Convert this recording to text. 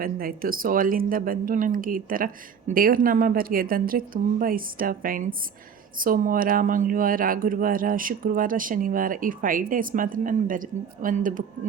ಬಂದಾಯಿತು. So ಅಲ್ಲಿಂದ ಬಂದು ನನಗೆ ಈ ಥರ ದೇವ್ರ ನಾಮ ಬರೆಯೋದಂದರೆ ತುಂಬ ಇಷ್ಟ ಫ್ರೆಂಡ್ಸ್. ಸೋಮವಾರ, ಮಂಗಳವಾರ, ಗುರುವಾರ, ಶುಕ್ರವಾರ, ಶನಿವಾರ ಈ 5 ಡೇಸ್ ಮಾತ್ರ ನಾನು ಒಂದು ಬುಕ್.